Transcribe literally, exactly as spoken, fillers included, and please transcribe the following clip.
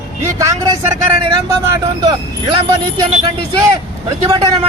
ಈ ಕಾಂಗ್ರೆಸ್ ಸರ್ಕಾರ ನಿರಂಬ ಮಾಡುವ ಒಂದು ವಿಳಂಬ ನೀತಿಯನ್ನು ಖಂಡಿಸಿ ಪ್ರತಿಭಟನೆ.